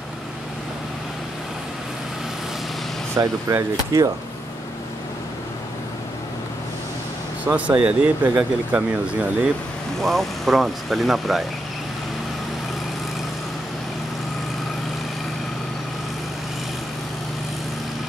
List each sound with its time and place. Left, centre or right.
3.2 s speech: right
7.4 s speech: centre
10.0 s speech: centre